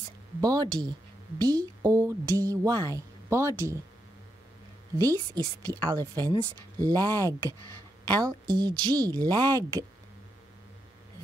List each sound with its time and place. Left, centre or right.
0.4 s speech: centre
4.9 s speech: centre